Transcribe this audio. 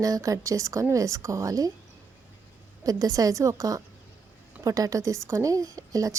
Cut చేసుకొని వేసుకోవాలి. పెద్ద సైజు ఒక పొటాటో తీసుకొని ఇలా.